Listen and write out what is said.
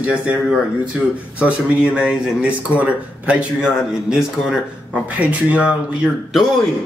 Just everywhere on YouTube, social media names in this corner, Patreon in this corner. On Patreon, we are doing.